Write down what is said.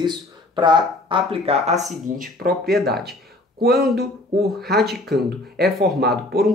Isso para aplicar a seguinte propriedade. Quando o radicando é formado por um